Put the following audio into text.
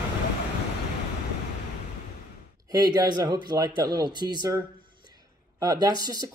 Hey guys, I hope you liked that little teaser. That's just a